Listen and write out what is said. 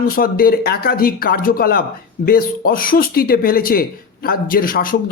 সাংসদদের একাধিক কার্যকলাপ বেশ অস্বস্তিতে ফেলেছে রাজ্যের শাসক।